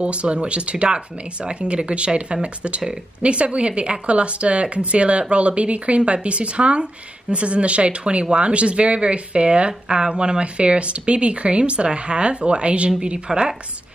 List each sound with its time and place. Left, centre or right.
0.0 s speech: right
13.3 s a woman's voice: right